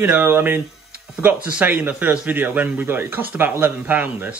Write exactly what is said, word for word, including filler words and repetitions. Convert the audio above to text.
You know, I mean, I forgot to say in the first video when we got it, it cost about eleven pounds this.